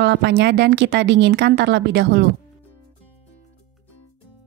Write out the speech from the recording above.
Lalapannya dan kita dinginkan terlebih dahulu.